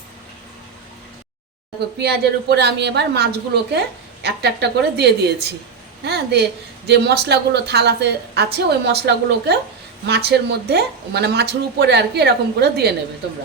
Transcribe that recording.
দেখো পেঁয়াজের উপরে আমি এবার মাছগুলোকে একটা একটা করে দিয়ে দিয়েছি। হ্যাঁ, দিয়ে যে মশলাগুলো থালাতে আছে ওই মশলাগুলোকে মাছের মধ্যে, মানে মাছের উপরে আর কি এরকম করে দিয়ে নেবে তোমরা।